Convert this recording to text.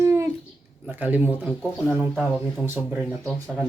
Nakalimutan ko kung anong tawag nitong sobre na to sa.